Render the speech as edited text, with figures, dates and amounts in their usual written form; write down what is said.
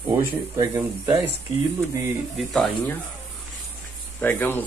Hoje pegamos 10 quilos de tainha. Pegamos